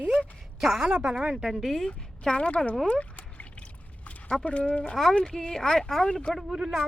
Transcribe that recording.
చాలా బలం అంటండి, చాలా బలము. అప్పుడు ఆవులకి కూడా ఊరిలో.